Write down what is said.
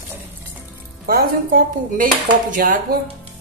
Quase um copo, meio copo de água.